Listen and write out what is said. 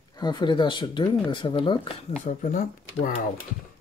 Hopefully that should do. Let's have a look. Let's open up. Wow.